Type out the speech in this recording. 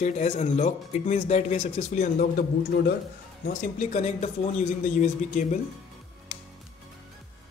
As unlocked. It means that we have successfully unlocked the bootloader. Now simply connect the phone using the USB cable.